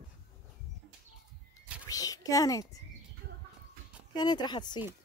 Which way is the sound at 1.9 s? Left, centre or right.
Centre.